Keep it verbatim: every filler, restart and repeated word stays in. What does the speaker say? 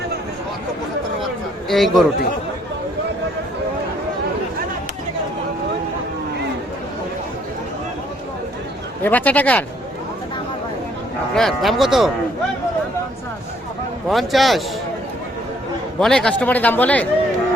এই গরুটি। এ বাচ্চা টাকার আপনার দাম কত? পঞ্চাশ বলে কাস্টমারের দাম বলে।